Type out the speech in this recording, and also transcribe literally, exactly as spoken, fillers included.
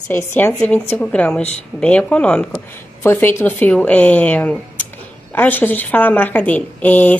seiscentos e vinte e cinco gramas, bem econômico. Foi feito no fio, é... Ah, eu esqueci de falar a marca dele. É.